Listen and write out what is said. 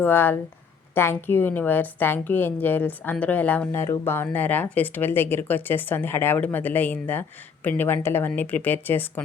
All thank you universe, thank you angels. అందరూ ఎలా ఉన్నారు? బాగున్నారా? ఫెస్టివల్ దగ్గరకు వచ్చేస్తుంది, హడావిడి మొదలయ్యిందా? పిండి వంటలు అవన్నీ ప్రిపేర్ చేసుకుంటున్నారా?